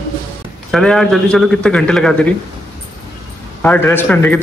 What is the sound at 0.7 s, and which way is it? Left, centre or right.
Speech, centre.